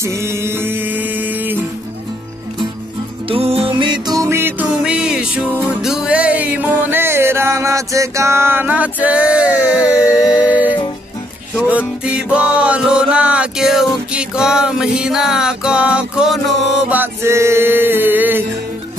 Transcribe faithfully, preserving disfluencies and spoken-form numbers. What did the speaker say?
তুমি তুমি তুমি তুমি শুধু এই মনের আনাচে কানাচে। সত্যি বলো না কেউ কি কম হিনা কখনো বাঁচে?